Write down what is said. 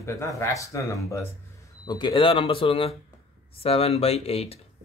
பேர் தான் rational numbers. Okay, ஏதாவது நம்பர் சொல்லுங்கள். 7/8.